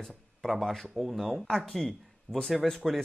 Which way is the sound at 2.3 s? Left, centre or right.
Right.